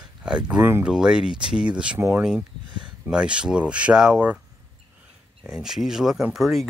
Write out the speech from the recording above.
I groomed a Lady T this morning. Nice little shower. And she's looking pretty